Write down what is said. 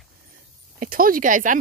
I told you guys I'm